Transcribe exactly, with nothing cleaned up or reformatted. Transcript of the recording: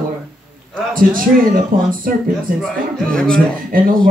To tread upon serpents and scorpions and over.